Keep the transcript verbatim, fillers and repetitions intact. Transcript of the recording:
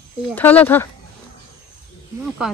थला था।